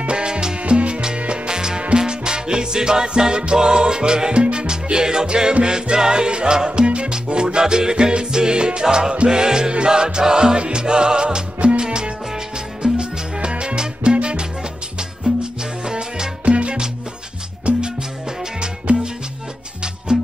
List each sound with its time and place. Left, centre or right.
0.1 s music: right
0.6 s salsa music: right
1.1 s music: right
8.8 s music: right
12.8 s salsa music: right
15.3 s music: right
16.4 s music: right
17.6 s music: right
18.9 s music: right